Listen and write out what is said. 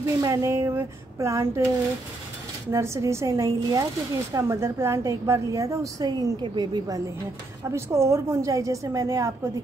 भी मैंने plant nursery से नहीं लिया है, क्योंकि इसका मदर प्लांट एक बार लिया था, उससे ही इनके बेबी बने हैं। अब इसको और गुंजाइश, जैसे मैंने आपको।